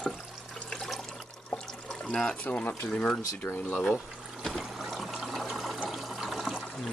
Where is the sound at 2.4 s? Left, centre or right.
Left.